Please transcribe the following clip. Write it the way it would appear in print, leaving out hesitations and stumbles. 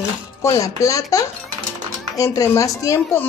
Con la plata, entre más tiempo,